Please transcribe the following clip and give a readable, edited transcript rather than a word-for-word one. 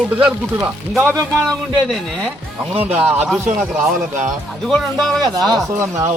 ఉంటుంది అనుకుంటున్నా. ఇంకా బ్రహ్మాండంగా ఉండేదేనే. అవునన్నా, అదృష్టం నాకు రావాలన్నా. అది కూడా ఉండాలి కదా. వస్తుందన్నా.